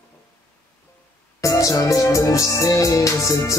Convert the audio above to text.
Turn these loose ends into.